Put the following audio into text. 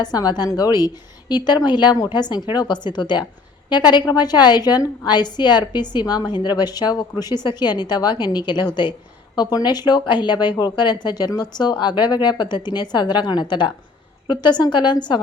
समाधान गवळी, इतर महिला मोठ्या संख्येने उपस्थित होत्या. या कार्यक्रमाचे आयोजन ICRP सीमा महेंद्र बच्चाव व कृषी सखी अनिता वाघ यांनी केले होते व पुण्यश्लोक अहिल्याबाई होळकर यांचा जन्मोत्सव आगळ्यावेगळ्या पद्धतीने साजरा करण्यात आला. वृत्तसंकलन.